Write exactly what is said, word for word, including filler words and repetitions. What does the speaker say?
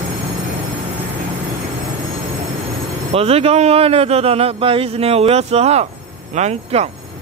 我是公务列车长的，一百一十年五月十号，南港。